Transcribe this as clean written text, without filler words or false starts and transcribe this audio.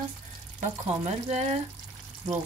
و کامل به.